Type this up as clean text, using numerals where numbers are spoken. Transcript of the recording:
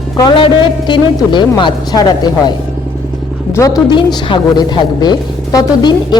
ট্রলারে টেনে তুলে মাছ ছাড়াতে হয়। যতদিন সাগরে থাকবে ততদিন।